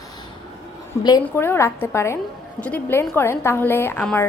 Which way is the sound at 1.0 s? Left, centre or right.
Centre.